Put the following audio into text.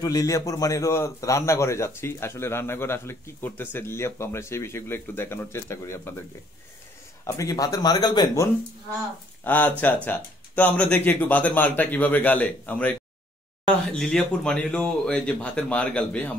একটু লিলিয়াপুর মানে হলো রান্নাঘরে যাচ্ছি। আসলে রান্নাঘরে আসলে কি করতেছে লিলিয়াপু, আমরা সেই বিষয়গুলো একটু দেখানোর চেষ্টা করি আপনাদেরকে। আপনি কি ভাতের মার গালবেন বোন? হ্যাঁ। আচ্ছা আচ্ছা, তো আমরা দেখি একটু ভাতের মারটা কিভাবে গালে। আমরা লিলিয়াপুর মানে হলো এই যে ভাতের মার গালবে।